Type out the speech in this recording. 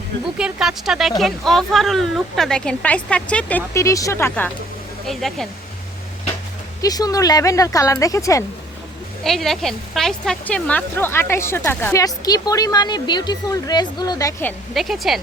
বুকের কাজটা দেখেন, ওভারঅল লুকটা দেখেন। প্রাইস থাকছে 3300 টাকা। এই দেখেন কি সুন্দর ল্যাভেন্ডার কালার, দেখেছেন? এই দেখেন, প্রাইস থাকছে মাত্র 2800 টাকা। ভিউয়ার্স, কি পরিমাণে বিউটিফুল ড্রেসগুলো দেখেন, দেখেছেন?